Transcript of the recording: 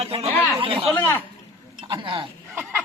சொல்லுங்க.